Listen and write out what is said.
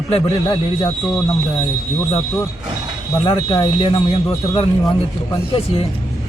Reply ಬರಲಿಲ್ಲ. Ladies ಆಯ್ತು, ನಮ್ದು ಇವ್ರದ್ದಾತು, ಬರ್ಲಾರ್ಕ ಇಲ್ಲೇ ನಮ್ಗೆ ಏನು ದೋಸ್ತರು ಇರ್ತಾರೆ, ನೀವು ಹಂಗೆ ಇರ್ತೀರಪ್ಪ ಅಂತ ಕೇಸಿ.